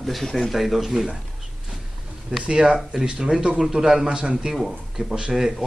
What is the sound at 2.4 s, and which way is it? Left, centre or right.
Speech, centre.